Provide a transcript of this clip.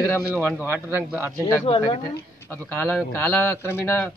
ಗ್ರಾಮದಲ್ಲಿ ಒಂದು water tank urgent ಆಗಬೇಕಾಗಿದೆ. ಅದು ಕಾಲಕ್ರಮೇಣ.